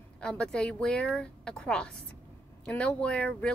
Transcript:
But they wear a cross, and they'll wear